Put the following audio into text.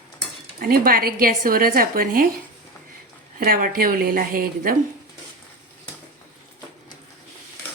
आणि बारीक गॅसवरच आपण हे रवा ठेवलेला आहे एकदम.